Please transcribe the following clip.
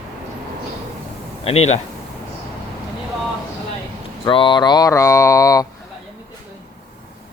อันนี้ล่ะ อันนี้รออะไร รอรอรอ อะไรยังไม่เสร็จเลย